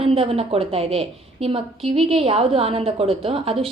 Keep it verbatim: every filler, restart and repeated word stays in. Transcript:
ಆನಂದವನ್ನು ಕೊಡ್ತಾ ಇದೆ. ನಿಮ್ಮ ಕಿವಿಗೆ ಯಾವುದು ಆನಂದ ಕೊಡುತ್ತೋ ಅದು.